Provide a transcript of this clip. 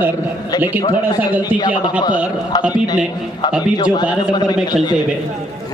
लेकिन थोड़ा सा गलती किया वहां पर हबीब ने। हबीब जो 12 नंबर में खेलते हुए।